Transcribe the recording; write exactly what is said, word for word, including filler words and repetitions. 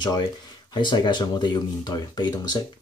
在喺世界上我哋要面對被動式。